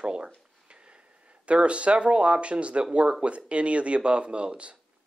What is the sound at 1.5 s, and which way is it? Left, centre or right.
Speech, right.